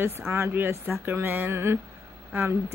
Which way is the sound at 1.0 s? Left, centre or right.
Right.